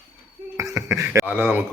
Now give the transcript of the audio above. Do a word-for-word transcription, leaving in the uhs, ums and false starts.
അല്ല, നമുക്ക്.